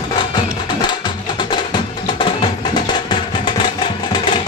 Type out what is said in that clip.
(no speech)